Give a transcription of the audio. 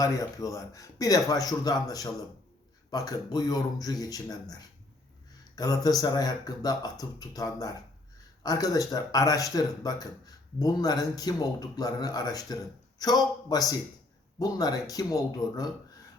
Yapıyorlar. Bir defa şurada anlaşalım. Bakın bu yorumcu geçinenler, Galatasaray hakkında atıp tutanlar. Arkadaşlar araştırın bakın. Bunların kim olduklarını araştırın. Çok basit. Bunların kim olduğunu.